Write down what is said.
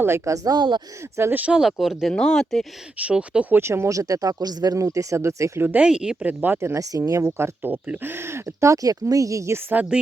І казала, залишала координати, що хто хоче, можете також звернутися до цих людей і придбати насіннєву картоплю. Так як ми її садили.